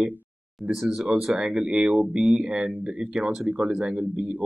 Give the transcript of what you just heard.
This is also angle AOB, and it can also be called as angle BOA.